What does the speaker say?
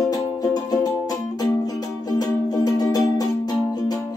(no speech)